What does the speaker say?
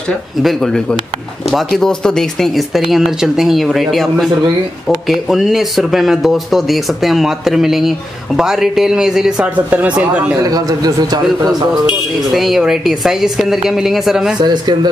बिल्कुल बिल्कुल। बाकी दोस्तों देखते हैं इस तरह के अंदर चलते हैं। ये वैरायटी आपको 19 रुपए की। ओके, 19 रुपए में दोस्तों देख सकते हैं मात्र मिलेंगी। बाहर रिटेल में इजीली 60-70 में सेल कर लेगा। निकाल सकते हो। बिल्कुल दोस्तों देखते हैं ये वैरायटी। साइज इसके अंदर क्या मिलेंगे सर हमें? सर इसके अंदर।